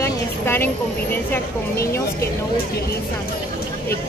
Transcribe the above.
Estar en convivencia con niños que no utilizan.